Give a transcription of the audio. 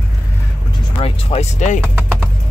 Which is right twice a day.